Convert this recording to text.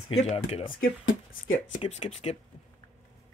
Skip, Good job, kiddo. skip, skip. Skip, skip, skip.